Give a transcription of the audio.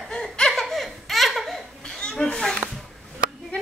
You're